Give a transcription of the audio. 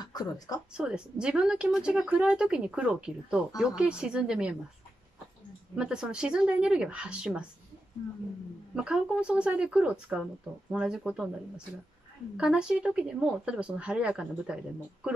黒ですか？そうです。自分の気持ちが暗い時に黒を着ると余計沈んで見えます。またその沈んだエネルギーを発します。まあ、冠婚葬祭で黒を使うのと同じことになりますが、悲しい時でも、例えばその晴れやかな舞台でも黒。